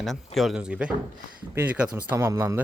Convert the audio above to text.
Aynen gördüğünüz gibi. Birinci katımız tamamlandı.